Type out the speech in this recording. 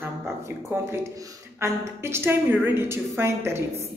Come back, you complete, and each time you read it, you find that it's